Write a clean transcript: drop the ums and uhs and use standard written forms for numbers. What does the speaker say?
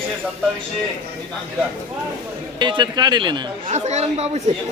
2700. याच्यात काढले ना. असं कारण बाबूशी.